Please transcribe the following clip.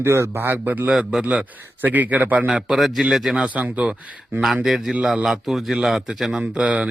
दिवस भाग बदलत बदलत सगळीकडे पडणार. परत जिल्ह्याचे नाव सांगतो, नांदेड जिल्हा, लातूर जिल्हा, त्याच्यानंतर.